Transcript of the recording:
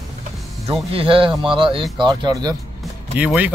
जो कि है हमारा एक कार चार्जर। ये वही।